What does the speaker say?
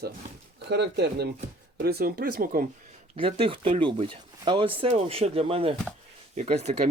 Характерним рисовим присмаком для тих, хто любить. А ось це взагалі для мене якась така.